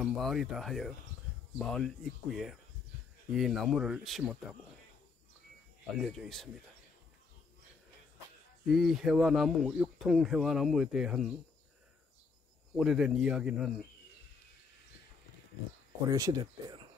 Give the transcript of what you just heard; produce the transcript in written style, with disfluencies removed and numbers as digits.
마을이다 하여 마을 입구에 이 나무를 심었다고 알려져 있습니다. 이 회화나무, 육통 회화나무에 대한 오래된 이야기는 고려시대 때.